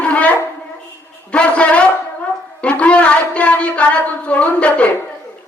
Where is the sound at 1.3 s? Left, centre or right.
Centre.